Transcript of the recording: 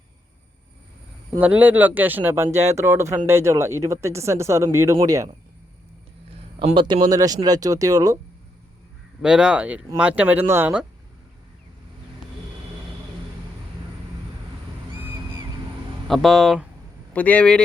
നല്ലൊരു ലൊക്കേഷന്, panchayat road ഫ്രണ്ടേജുള്ള 25 cent സ്ഥലം വീടും കൂടിയാണ്. 53 ലക്ഷം രൂപ ചോദ്യമേ ഉള്ളൂ. വില മാറ്റം വരുന്നതാണ്. അപ്പോൾ പുതിയ വീഡിയോ.